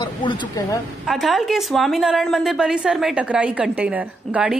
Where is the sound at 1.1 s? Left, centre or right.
Centre.